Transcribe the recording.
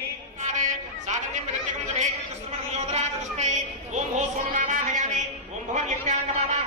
ఓం భూ సోమమావాహయామి. ఓం భువన్ యజ్ఞాంగమావాహయామి.